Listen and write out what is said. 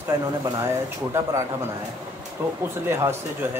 का इन्होंने बनाया है, छोटा पराठा बनाया है, तो उस लिहाज से जो है।